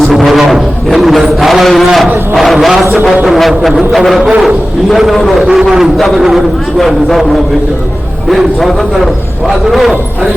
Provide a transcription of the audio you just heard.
పోదాం. ఎంత కాలమైనా ఆ రహస్య పత్రం అంతవరకు ఇండియాలో తీర్మానం ఇంతవరకు వినిపించుకోవాలి. నిజాం పెట్టాడు. నేను స్వతంత్ర వాదులు అని.